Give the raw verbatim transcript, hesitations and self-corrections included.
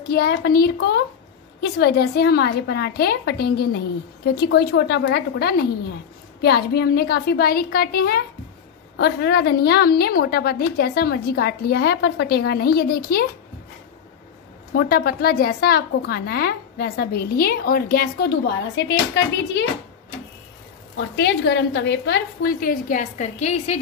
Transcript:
किया है पनीर को, इस वजह से हमारे पराठे फटेंगे नहीं, क्योंकि कोई छोटा बड़ा टुकड़ा नहीं है। प्याज भी हमने काफ़ी बारीक काटे हैं और हरा धनिया हमने मोटा पतली जैसा मर्जी काट लिया है, पर फटेगा नहीं। ये देखिए, मोटा पतला जैसा आपको खाना है वैसा बेलिए और गैस को दोबारा से तेज कर दीजिए और तेज गरम तवे पर फुल तेज गैस करके इसे।